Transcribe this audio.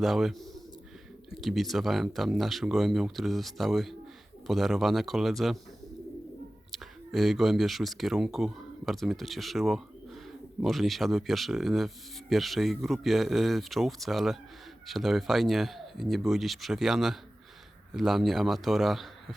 Siadały. Kibicowałem tam naszym gołębiom, które zostały podarowane koledze. Gołębie szły z kierunku, bardzo mnie to cieszyło. Może nie siadły w pierwszej grupie, w czołówce, ale siadały fajnie, nie były gdzieś przewiane. Dla mnie, amatora,